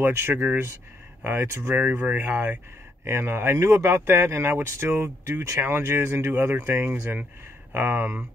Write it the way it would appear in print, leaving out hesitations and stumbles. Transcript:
Blood sugars, it's very, very high. And I knew about that, and I would still do challenges and do other things. And